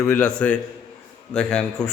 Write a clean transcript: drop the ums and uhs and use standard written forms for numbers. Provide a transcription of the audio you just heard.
Table আছে, দেখেন খুব।